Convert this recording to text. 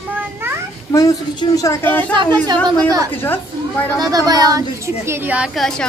Mayosu küçülmüş arkadaşlar. Evet arkadaşlar, o yüzden mayo bakacağız. Bana da bayağı küçük geliyor arkadaşlar.